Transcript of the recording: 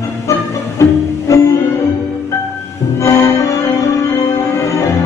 (no speech)